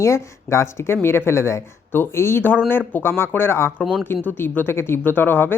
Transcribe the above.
গাছটিকে মেরে ফেলে দেয়। তো এই ধরনের পোকামাকড়ের আক্রমণ কিন্তু তীব্র থেকে তীব্রতর হবে।